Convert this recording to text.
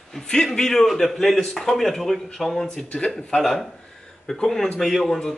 Im vierten Video der Playlist Kombinatorik schauen wir uns den dritten Fall an. Wir gucken uns mal hier unsere